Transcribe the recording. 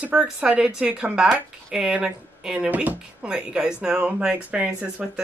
Super excited to come back in a week and let you guys know my experiences with